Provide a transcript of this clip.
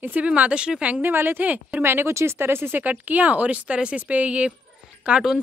इसे भी माताश्री फेंकने वाले थे, फिर मैंने कुछ इस तरह से इसे कट किया और इस तरह से इस पर ये कार्टून।